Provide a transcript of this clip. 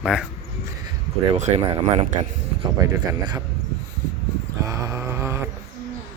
มา ผู้ใดบ่เคยมาก็มานำกัน เข้าไปด้วยกันนะครับ ป๊าด